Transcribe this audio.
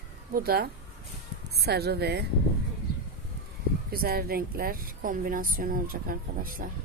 Bu da sarı ve güzel renkler kombinasyonu olacak arkadaşlar.